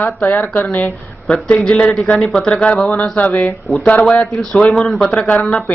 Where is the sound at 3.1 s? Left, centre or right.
Left; by 5.1 s centre.